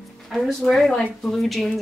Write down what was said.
I'm just wearing like blue jeans.